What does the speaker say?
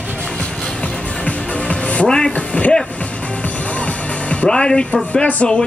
Frank Pipp, riding for Bessel.